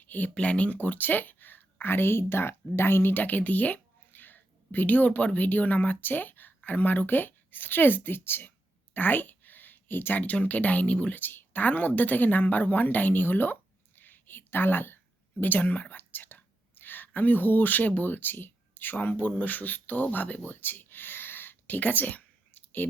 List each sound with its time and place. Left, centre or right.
0.0 s a sound: left
0.3 s speech: left
3.2 s speech: left
11.1 s a woman's voice: left